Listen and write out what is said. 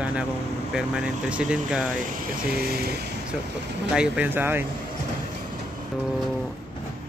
Sana kung permanent resident ka eh, kasi so, malayo pa yun sa akin. So,